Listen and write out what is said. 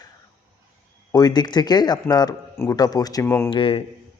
ওই দিক থেকেই আপনার গোটা পশ্চিমবঙ্গে।